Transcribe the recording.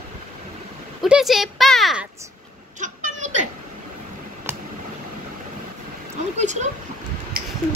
উঠেছে 5। 56-তে। আমার কই ছিল?